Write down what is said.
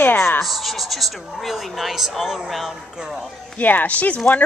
Yeah. She's just a really nice all-around girl. Yeah, she's wonderful.